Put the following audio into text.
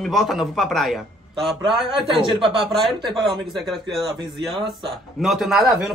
Me volta não, vou pra praia. Tá pra praia? Aí tem dinheiro pra ir pra praia, não tem pra um amigo secreto que é da vizinhança. Não tem nada a ver, não.